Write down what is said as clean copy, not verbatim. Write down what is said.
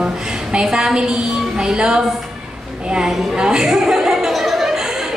My family, my love. Ayan.